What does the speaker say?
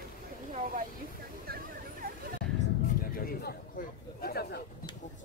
等一下，我把衣服。